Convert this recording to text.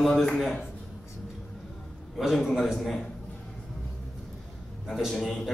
ですね、岩潤君がですね、なんか一緒にや